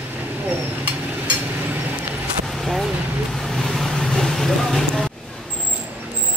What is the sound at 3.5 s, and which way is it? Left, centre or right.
Vehicle, centre.